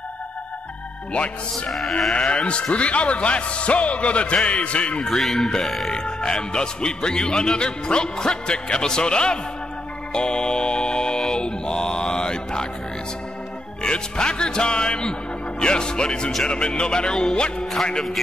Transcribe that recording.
Like sands through the hourglass, so go the days in Green Bay. And thus we bring you another pro-cryptic episode of Oh My Packers. It's Packer time! Yes, ladies and gentlemen, no matter what kind of game.